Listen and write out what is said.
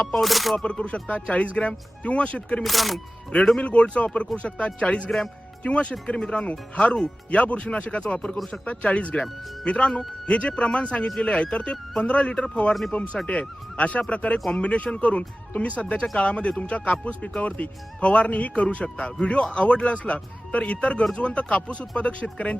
पावडरचा वापर करू शकता 40 ग्रॅम किंवा शेतकरी मित्रांनो, रिडोमिल गोल्डचा वापर करू शकता 40 ग्रॅम किंवा शेतकरी मित्रांनो, हारू या बुरशीनाशकाचा वापर करू शकता 40 ग्रॅम. मित्रांनो, हे जे प्रमाण सांगितलेले आहे तर ते 15 लिटर फवारणी पंपसाठी आहे. अशा प्रकारे कॉम्बिनेशन करून तुम्ही सध्याच्या काळामध्ये तुमच्या कापूस पिकावरती फवारणीही करू शकता. व्हिडिओ आवडला असला तर इतर गरजूवंत कापूस उत्पादक शेतकऱ्यांच्या